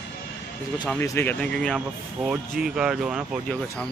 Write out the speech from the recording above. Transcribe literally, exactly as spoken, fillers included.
इसको छावनी इसलिए कहते हैं क्योंकि यहाँ पर फौजी का जो है ना, फौजियों का छावनी।